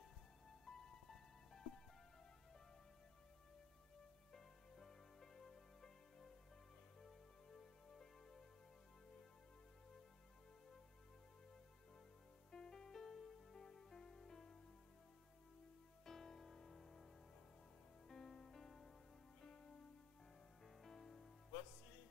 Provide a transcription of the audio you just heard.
Voici